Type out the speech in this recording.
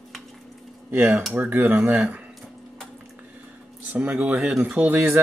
Yeah, we're good on that. So I'm gonna go ahead and pull these